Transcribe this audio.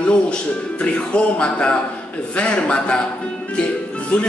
Τριχώματα, δέρματα και δούνε.